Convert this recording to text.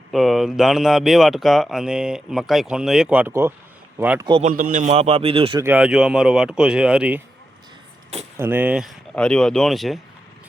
દાણના 2 વાટકા અને મકાઈ ખોણનો 1 વાટકો. વાટકો પણ તમને માપ આપી દઉં છું કે આ જો અમારો વાટકો છે હારી અને આરી આ દોણ છે.